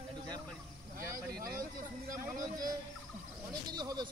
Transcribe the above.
একটু গ্যাপ বাড়িয়ে। সুনিরাম ভালো হয়েছে, অনেকেরই হবে।